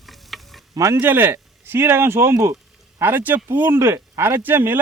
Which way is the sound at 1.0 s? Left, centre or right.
Right.